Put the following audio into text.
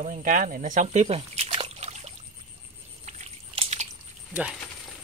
Mấy con cá này nó sống tiếp rồi. Rồi.